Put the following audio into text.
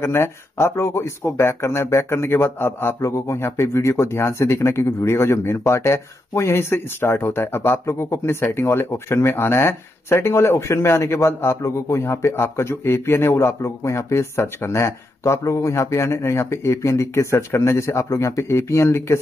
करना है, आप लोगों को इसको बैक करना है। बैक करने के बाद अब आप लोगों को यहाँ पे वीडियो को ध्यान से देखना है, क्योंकि वीडियो का जो मेन पार्ट है वो यहीं से स्टार्ट होता है। अब आप लोगों को अपने सेटिंग वाले ऑप्शन में आना है। सेटिंग वाले ऑप्शन में आने के बाद आप लोगों को यहाँ पे आपका जो APN है वो आप लोगों को यहाँ पे सर्च करना है। तो आप लोगों को यहाँ पे APN लिख के सर्च करना है। जैसे आप लोग यहाँ पे APN लिख के